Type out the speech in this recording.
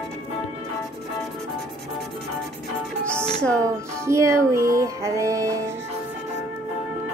So here we have it.